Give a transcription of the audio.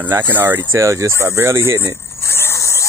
And I can already tell just by barely hitting it.